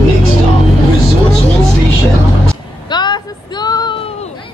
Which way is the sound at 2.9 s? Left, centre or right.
Centre.